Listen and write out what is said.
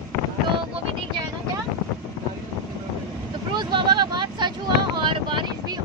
तो वो भी दिख जाएगा क्या। तो फिरोज बाबा का बात सच हुआ और बारिश भी।